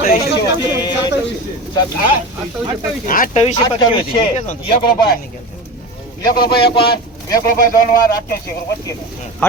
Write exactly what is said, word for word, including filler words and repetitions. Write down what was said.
अठ्ठावीसशे पक्की होती. अठ्ठावीसशे एक रुपये, एक रुपये, एक वार, एक रुपये, दोन वार, अठ्ठावीसशे रुपये केलं.